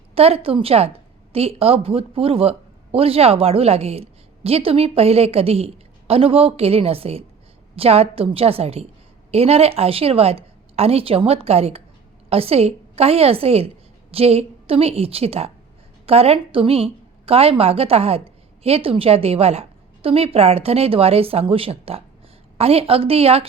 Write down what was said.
तर तुमच्यात ती अभूतपूर्व ऊर्जा वाढू लागेल जी तुम्ही पहिले कधीही अनुभव केली नसेल, ज्यात तुमच्यासाठी येणारे आशीर्वाद आणि चमत्कारिक असे काही असेल जे तुम्ही इच्छिता. कारण तुम्ही काय मागत आहात हे तुमच्या देवाला तुम्ही प्रार्थनेद्वारे सांगू शकता आणि अगदी या.